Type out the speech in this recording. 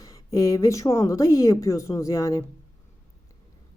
Ve şu anda da iyi yapıyorsunuz yani.